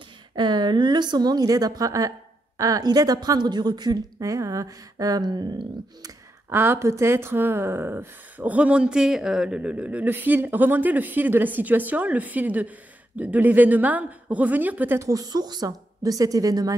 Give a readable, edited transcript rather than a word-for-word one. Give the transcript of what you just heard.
Le saumon, il aide à prendre du recul, hein, à peut-être remonter le fil de la situation, le fil de l'événement, revenir peut-être aux sources de cet événement.